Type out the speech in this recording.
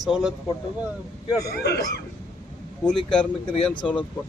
ಸವಲತ್ತು ಕೊಟ್ಟದ ಕೇಳ್ರಿ. ಕೂಲಿ ಕಾರ್ಮಿಕರಿಗೆ ಏನು ಸವಲತ್ತು ಕೊಟ್ಟ?